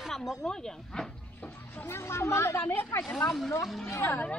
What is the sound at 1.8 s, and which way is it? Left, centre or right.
Speech, left.